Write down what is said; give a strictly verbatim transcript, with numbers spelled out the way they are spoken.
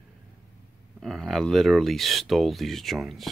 Uh, I literally stole these joints.